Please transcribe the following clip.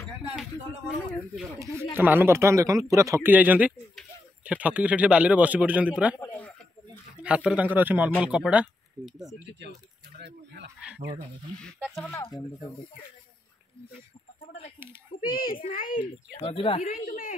ତ ମାନୁ ବର୍ତ୍ତମାନ ଦେଖନ୍ତୁ ପୁରା ଥକି ଯାଇଛନ୍ତି। ସେ ଥକିକି ସେଠି ବାଲିରେ ବସି ପଡ଼ିଛନ୍ତି ପୁରା। ହାତରେ ତାଙ୍କର ଅଛି ମଲମଲ କପଡ଼ା। ଯିବା।